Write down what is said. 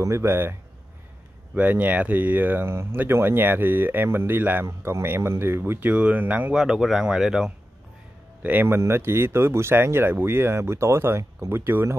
Mới về. Về nhà thì nói chung ở nhà thì em mình đi làm, còn mẹ mình thì buổi trưa nắng quá đâu có ra ngoài đây đâu. Thì em mình nó chỉ tưới buổi sáng với lại buổi tối thôi, còn buổi trưa nó.